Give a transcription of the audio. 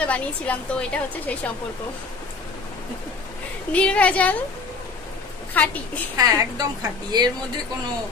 বানিয়েছিলাম, তো এটা হচ্ছে সেই সম্পর্ক, নির্ভেজাল, খাঁটি। হ্যাঁ, একদম খাঁটি, এর মধ্যে কোনো।